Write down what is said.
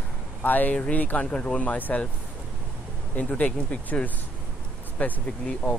I really can't control myself into taking pictures specifically of